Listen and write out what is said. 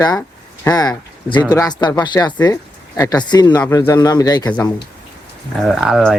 হ্যাঁ, যেহেতু রাস্তার পাশে আছে, একটা চিহ্ন আপনার জন্য আমি রাইখা যাবো। আল্লাহ।